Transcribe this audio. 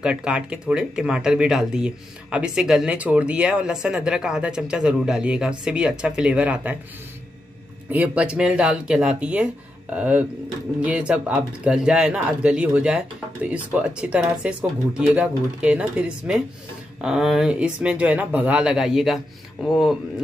Cut काट के थोड़े टमाटर भी डाल दिए। अब इसे गलने छोड़ दिया है और लहसुन अदरक का आधा चमचा ज़रूर डालिएगा, उससे भी अच्छा फ्लेवर आता है। ये पचमेल दाल कहलाती है। ये जब आप गल जाए ना, आध गली हो जाए तो इसको अच्छी तरह से इसको घोटिएगा। घोट के ना फिर इसमें जो है ना भगा लगाइएगा। वो।